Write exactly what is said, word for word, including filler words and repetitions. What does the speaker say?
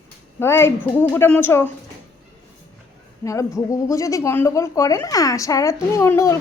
ভাই, ভুগু ভুগুটা মোছো, নাহলে ভুগু ভুগু যদি গন্ডগোল করে না, সারা তুমি গন্ডগোল।